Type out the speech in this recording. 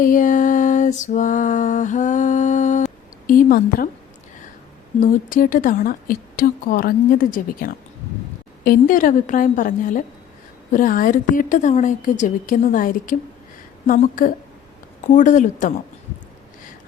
സ്വാഹ. ഈ മന്ത്രം 108 തവണ ഏറ്റവും കുറഞ്ഞത് ജപിക്കണം. എന്റെ ഒരു അഭിപ്രായം പറഞ്ഞാൽ ഒരു 1008 തവണയൊക്കെ ജപിക്കുന്നതായിരിക്കും നമുക്ക് കൂടുതൽ ഉത്തമം.